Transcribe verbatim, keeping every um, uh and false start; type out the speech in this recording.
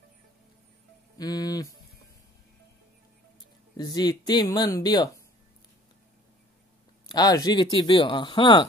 Mm. Zi ti mn bio. A, živi ti bio, aha.